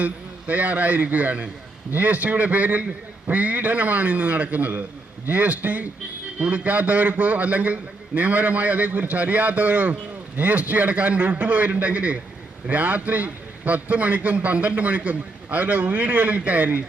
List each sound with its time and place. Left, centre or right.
0.0 s a man's voice: right